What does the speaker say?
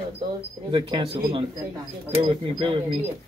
Is that cancer? Hold on. Bear with me, bear with me.